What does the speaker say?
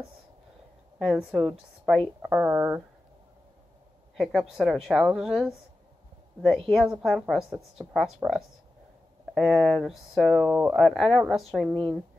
And so despite our hiccups and our challenges, that he has a plan for us that's to prosper us. And so I don't necessarily mean